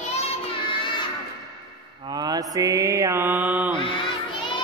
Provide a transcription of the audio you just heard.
आ से आम।